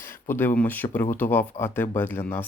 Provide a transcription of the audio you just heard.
Подивимось, що приготував АТБ для нас.